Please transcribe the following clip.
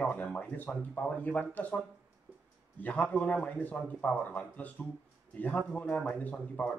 होना है -1 की पावर ये 1 + 1, यहाँ पे होना है -1 की पावर 1 + 2, यहाँ पे होना है -1 की पावर।